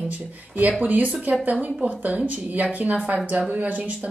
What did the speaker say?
E é por isso que é tão importante, e aqui na 5W a gente